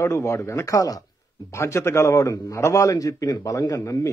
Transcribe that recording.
వాడు వెనకాల బాధ్యత గలవాడు నడవాలని చెప్పి నేను బలంగా నమ్మి.